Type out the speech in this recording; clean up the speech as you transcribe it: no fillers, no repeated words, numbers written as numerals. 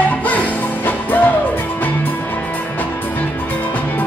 Woo!